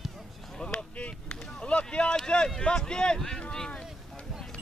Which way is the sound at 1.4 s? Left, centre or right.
Left.